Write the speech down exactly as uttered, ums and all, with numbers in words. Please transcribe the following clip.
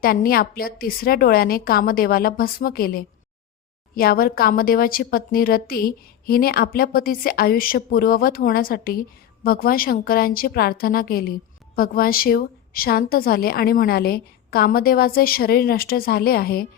त्यांनी आपल्या तिसऱ्या डोळ्याने कामदेवाला भस्म केले. यावर कामदेवाची पत्नी रती हिने आपल्या पतीचे आयुष्य पूर्ववत होण्यासाठी भगवान शंकरांची प्रार्थना केली. भगवान शिव शांत झाले आणि म्हणाले, कामदेवाचे शरीर नष्ट झाले आहे.